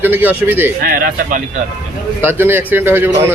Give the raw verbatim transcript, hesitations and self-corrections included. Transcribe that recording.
জন্য কি অসুবিধে? হ্যাঁ, রাস্তার বালি ফেলার জন্য। তার জন্য অ্যাক্সিডেন্ট হয়েছে বলে মনে।